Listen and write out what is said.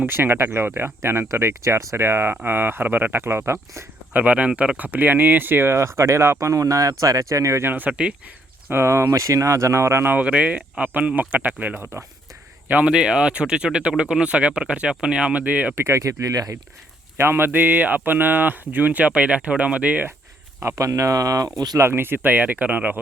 शेंगा टाकल्या होत्या. त्यानंतर एक चार सऱ्या हरभरा टाकला होता. हरभऱ्यानंतर खपली आणि कडेला आपण उन्हाळ्यात चाऱ्याच्या नियोजनासाठी म्हशींना, जनावरांना वगैरे आपण मक्का टाकलेला होता. यामध्ये छोटे छोटे तुकडे करून सगळ्या प्रकारचे आपण यामध्ये पिकं घेतलेले आहेत. यामध्ये आपण जूनच्या पहिल्या आठवड्यामध्ये आपण ऊस लागणीची तयारी करणार आहोत.